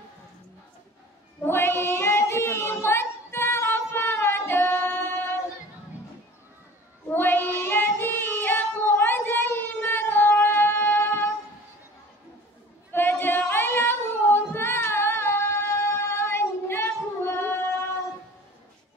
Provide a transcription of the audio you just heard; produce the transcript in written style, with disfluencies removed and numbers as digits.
والذي قدر فهدى. والذي أخرج المرعى فجعله غثاء أحوى.